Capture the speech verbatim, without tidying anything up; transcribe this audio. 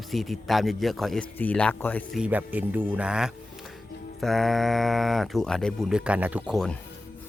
FC ติดตามเยอะๆขอ FC รักขอ FC แบบเอ็นดูนะ สาธุอ่ะได้บุญด้วยกันนะทุกคน